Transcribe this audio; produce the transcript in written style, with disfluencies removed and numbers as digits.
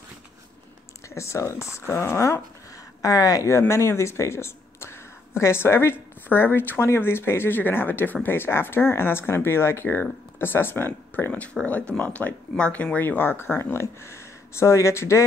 Okay, so let's go out. All right, you have many of these pages. Okay, so for every 20 of these pages, you're going to have a different page after, and that's going to be like your assessment pretty much for like the month, like marking where you are currently. So you got your day.